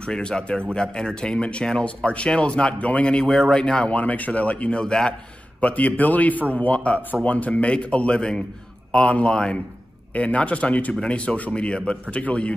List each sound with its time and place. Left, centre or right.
0.0 s speech: centre
3.3 s speech: centre
3.9 s speech: left; by 5.1 s centre
5.6 s a man's voice: left